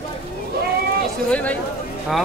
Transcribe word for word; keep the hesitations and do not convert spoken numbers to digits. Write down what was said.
ये सिरोही भाई। हाँ।